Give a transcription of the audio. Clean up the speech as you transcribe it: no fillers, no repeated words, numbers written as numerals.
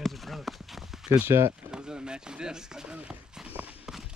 Good shot. Those are the matching discs.